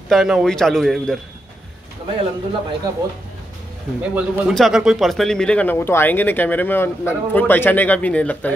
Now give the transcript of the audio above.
है ना, वही चालू है उधर। तो भाई, अल्हम्दुलिल्लाह भाई का बहुत मैं बोल दूँ। उनसे अगर कोई पर्सनली मिलेगा ना, वो तो आएंगे ना कैमरे में और ना कोई पहचानेगा भी नहीं लगता है।